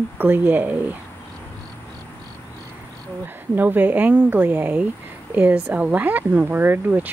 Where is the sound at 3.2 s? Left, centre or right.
Right.